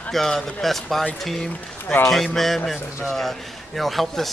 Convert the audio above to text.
The Best Buy team that came in and helped us.